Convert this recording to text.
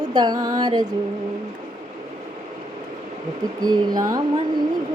સુધારજો. ભટકેલા મનની.